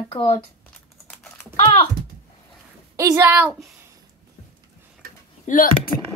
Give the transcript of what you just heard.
God. Oh! He's out. Look.